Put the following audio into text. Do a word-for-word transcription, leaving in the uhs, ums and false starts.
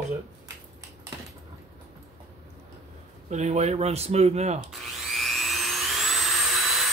It. But anyway, it runs smooth now.